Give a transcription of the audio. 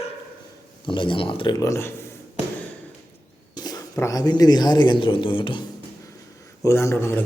ഉണ്ടോ, ഞാൻ മാത്രമേ ഉള്ളൂ. കണ്ടോ, പ്രാവിന്റെ വിഹാര കേന്ദ്രം എന്തോ കേട്ടോ. ഉദാഹരണം.